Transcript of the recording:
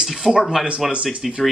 64 minus 1 of 63.